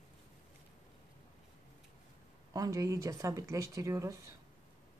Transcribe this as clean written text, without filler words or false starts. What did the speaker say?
Önce iyice sabitleştiriyoruz.